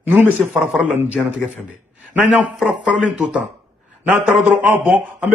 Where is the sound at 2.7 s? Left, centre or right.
Right.